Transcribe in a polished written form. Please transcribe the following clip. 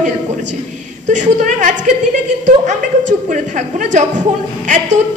Help করেছে। তো সুতরাং আজকের দিনে কিন্তু আমরা কেউ চুপ করে থাকবো না, যখন এত।